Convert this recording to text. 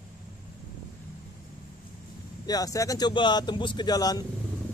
Ya, saya akan coba tembus ke jalan.